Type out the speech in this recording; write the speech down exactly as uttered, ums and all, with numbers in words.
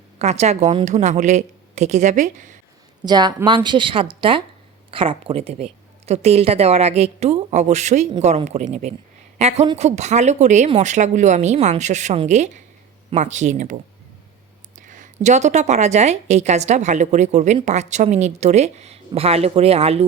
কাঁচা গন্ধ না হলে থেকে যাবে, যা মাংসের স্বাদটা খারাপ করে দেবে। তো তেলটা দেওয়ার আগে একটু অবশ্যই গরম করে নেবেন। এখন খুব ভালো করে মশলাগুলো আমি মাংসের সঙ্গে মাখিয়ে নেব। যতটা পারা যায় এই কাজটা ভালো করে করবেন। পাঁচ ছ মিনিট ধরে ভালো করে আলু।